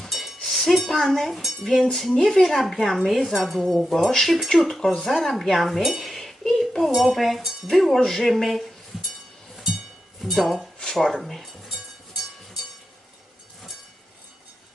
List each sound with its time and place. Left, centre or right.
0.0 s a sound: centre
0.8 s speech: centre
1.8 s speech: centre
8.9 s music: centre
10.2 s speech: centre